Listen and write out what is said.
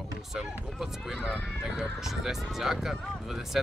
U selu Krupac koji ima negde oko 60 đaka, 20